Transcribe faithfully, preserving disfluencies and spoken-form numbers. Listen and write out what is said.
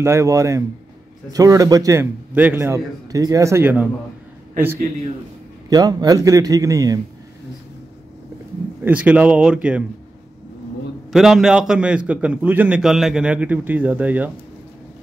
Live आ रहे हैं, छोटे छोटे बच्चे हैं, देख लें आप, ठीक है, ऐसा ही है ना। इसके लिए क्या हेल्थ के लिए ठीक नहीं है। इसके अलावा और क्या है? फिर हमने आखिर में इसका कंक्लूजन निकालना है कि नेगेटिविटी ज़्यादा है या।